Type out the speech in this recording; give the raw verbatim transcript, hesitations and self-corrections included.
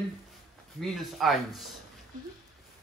Minus eins.